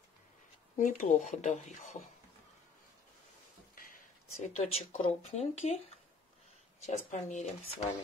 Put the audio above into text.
Неплохо доехал. Цветочек крупненький. Сейчас померим с вами.